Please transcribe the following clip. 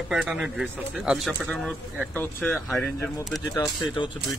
প্যাটার্নের ড্রেস আছে, দুইটা প্যাটার্ন, একটা হচ্ছে হাই রেঞ্জের মধ্যে যেটা আছে, এটা হচ্ছে 2।